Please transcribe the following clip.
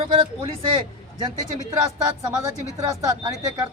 खरोखरच पोलीस हे जनतेचे मित्र असतात, समाजाचे मित्र असतात आणि ते करतात.